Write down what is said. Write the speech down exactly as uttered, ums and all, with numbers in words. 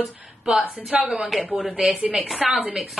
But Santiago won't get bored of this. It makes sounds, it makes